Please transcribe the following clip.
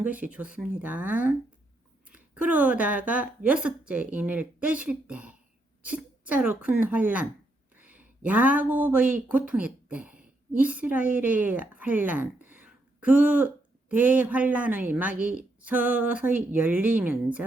것이 좋습니다. 그러다가 여섯째 인을 떼실 때 진짜로 큰 환란, 야곱의 고통의 때, 이스라엘의 환란, 그 대환란의 막이 서서히 열리면서.